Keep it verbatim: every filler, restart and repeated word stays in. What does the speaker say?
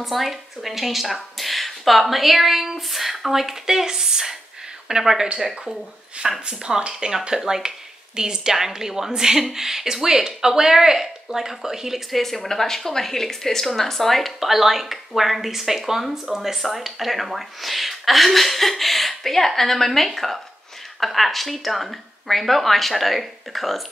Side, so we're gonna change that. But my earrings are like this. Whenever I go to a cool fancy party thing, I put like these dangly ones in. It's weird, I wear it like I've got a helix piercing when I've actually got my helix pierced on that side, but I like wearing these fake ones on this side. I don't know why. Um, but yeah, and then my makeup, I've actually done rainbow eyeshadow because